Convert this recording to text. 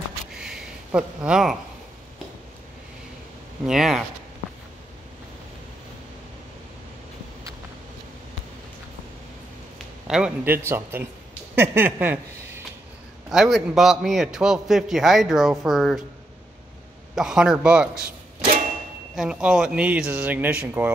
But, oh. Yeah. I went and did something. I went and bought me a 1250 Hydro for 100 bucks. And all it needs is an ignition coil.